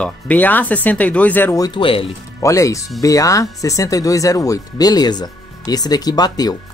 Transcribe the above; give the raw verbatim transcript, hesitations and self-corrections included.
Ó, B A sessenta e dois zero oito L. Olha isso, B A sessenta e dois zero oito. Beleza. Esse daqui bateu.